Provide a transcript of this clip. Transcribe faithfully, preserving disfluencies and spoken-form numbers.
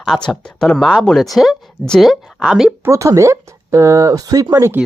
আচ্ছা, তাহলে মা বলেছে যে আমি প্রথমে, সুইপ মানে কি?